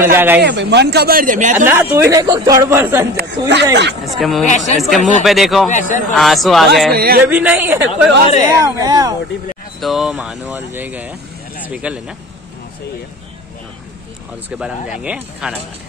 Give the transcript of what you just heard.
गया गाइस। मन खबर है मैं ना तू ही नहीं, कोई थर्ड पर्सन है, तू ही नहीं। इसके मुंह पे देखो आंसू आ गए। ये भी नहीं है, कोई और है। तो मानू और जय गए स्पीकर लेना, सही है। और उसके बाद हम जाएंगे खाना खाने।